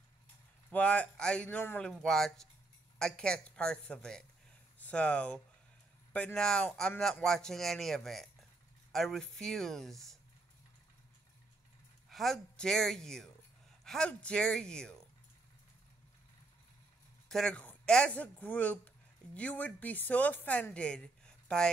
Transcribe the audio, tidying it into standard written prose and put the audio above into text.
Well, I normally watch, I catch parts of it. So, but now I'm not watching any of it. I refuse. How dare you? How dare you? That as a group, you would be so offended by